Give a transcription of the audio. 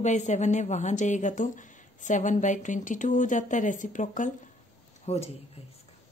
By 7 है, वहां जाइएगा तो 7/22 हो जाता है, रेसिप्रोकल हो जाएगा इसका।